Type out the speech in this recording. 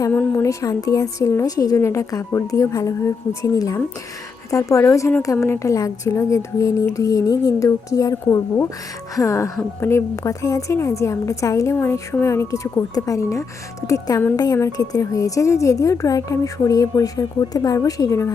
তেমন মনে শান্তি আসছিল না, সেই জন্য একটা কাপড় দিয়ে ভালোভাবে মুছে নিলাম। তারপরেও যেন কেমন একটা লাগছিলো যে ধুয়ে নিই ধুয়ে নিই, কিন্তু কী আর করবো। হ্যাঁ, মানে কথায় আছে না যে আমরা চাইলেও অনেক সময় অনেক কিছু করতে পারি না, তো ঠিক তেমনটাই আমার ক্ষেত্রে হয়েছে যে যদিও ড্রয়ারটা আমি সরিয়ে পরিষ্কার করতে পারবো, সেই জন্য।